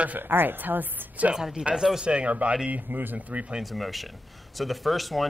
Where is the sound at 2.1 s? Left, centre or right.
Right.